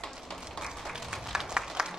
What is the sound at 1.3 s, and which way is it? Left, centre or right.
Applause, right.